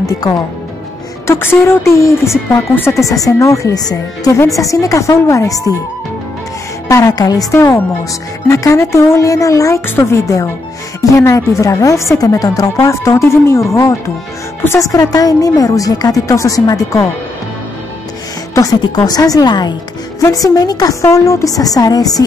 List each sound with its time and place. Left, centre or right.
0.0 s a woman's voice: left
1.2 s a woman's voice: left
6.9 s a woman's voice: left
8.5 s speech: left
14.8 s a woman's voice: left
18.9 s a woman's voice: left
20.2 s a woman's voice: left